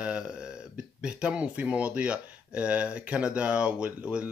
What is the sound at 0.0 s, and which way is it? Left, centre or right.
Burping, centre.